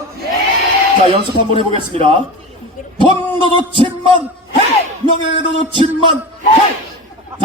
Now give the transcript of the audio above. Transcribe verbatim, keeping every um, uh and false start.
자, 연습 한번 해보겠습니다. 돈도 좋지만, 명예도 좋지만,